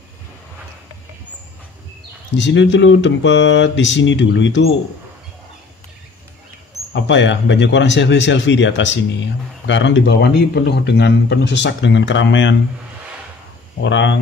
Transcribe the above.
Di sini dulu tempat di sini dulu itu apa ya, banyak orang selfie-selfie di atas ini karena di bawah ini penuh sesak dengan keramaian orang.